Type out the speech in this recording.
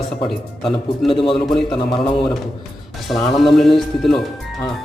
ప్రయాసపడి తన పుట్టినది మొదలుకొని తన మరణం వరకు అసలు ఆనందం లేని స్థితిలో.